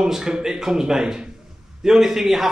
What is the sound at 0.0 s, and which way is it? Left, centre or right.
Speech, centre.